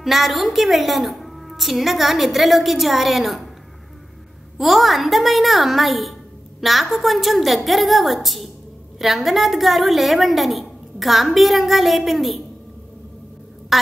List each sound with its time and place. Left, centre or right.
0.0 s a woman's voice: centre
4.6 s a woman's voice: centre